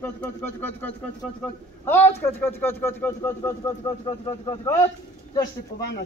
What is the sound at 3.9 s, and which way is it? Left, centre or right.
Speech, left.